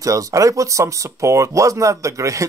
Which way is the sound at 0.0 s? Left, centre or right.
Right.